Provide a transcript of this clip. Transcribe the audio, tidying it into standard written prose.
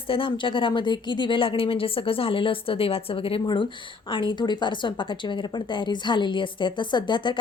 असते ना आमच्या घरामध्ये की दिवे लागणे म्हणजे सगळं झालेलं असतं देवाचं वगैरे म्हणून, आणि थोडीफार स्वयंपाकाची वगैरे पण तयारी झालेली असते. तर सध्या तर.